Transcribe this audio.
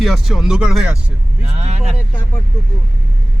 আসছে, অন্ধকার হয়ে আসছে। বৃষ্টি পড়ে টাপার টুপুর।